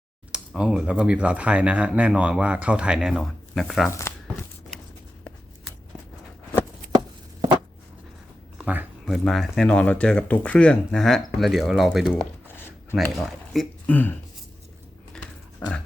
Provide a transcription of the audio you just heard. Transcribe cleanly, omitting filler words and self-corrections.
โอ้แล้วก็มีภาษาไทยนะฮะ แน่นอนว่าเข้าไทยแน่นอนนะครับ มาเปิดมาแน่นอนเราเจอกับตัวเครื่องนะฮะ แล้วเดี๋ยวเราไปดูข้างในหน่อย อ่ะ